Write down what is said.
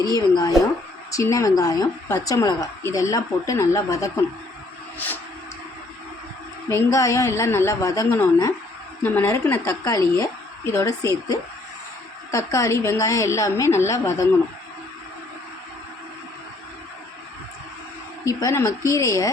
பெரிய வெங்காயம், சின்ன வெங்காயம், பச்சை மிளகாய் இதெல்லாம் போட்டு நல்லா வதக்கணும். வெங்காயம் எல்லாம் நல்லா வதங்கினோன்னே நம்ம நறுக்கின தக்காளியை இதோட சேர்த்து தக்காளி வெங்காயம் எல்லாமே நல்லா வதங்கணும். இப்போ நம்ம கீரையை